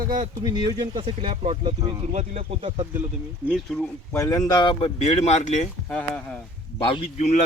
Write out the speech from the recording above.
काका, तुम्ही नियोजन कसं केलं या प्लॉटला? तुम्ही सुरुवातीला कोणता खत दिलं तुम्ही? मी पहिल्यांदा बेड मारले. हा हा हा 22 जूनला.